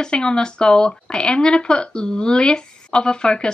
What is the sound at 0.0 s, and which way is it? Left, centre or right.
Speech, left.